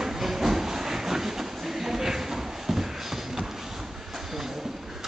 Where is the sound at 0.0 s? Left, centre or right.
Centre.